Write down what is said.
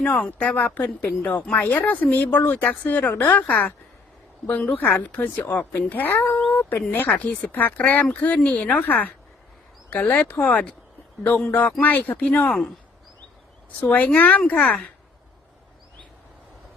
น้อง แต่ว่าเพิ่นเป็นดอกไม้ยายรัศมีบ่รู้จักชื่อดอกเด้อค่ะ เบิ่งดูค่ะ เพิ่นสิออกเป็นแถวเป็นแนวค่ะ ที่สิพักแรมคืนนี้เนาะค่ะ ก็เลยพ้อดงดอกไม้ค่ะพี่น้อง สวยงามค่ะ